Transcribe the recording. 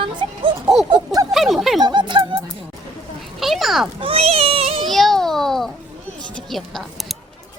오, 할멈, 할멈. 할멈. 귀여워. 진짜 귀엽다.